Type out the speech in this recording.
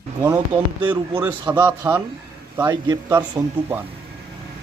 গণতন্ত্রের উপরে সাদা থান, তাই গ্রেপ্তার সন্তু পান।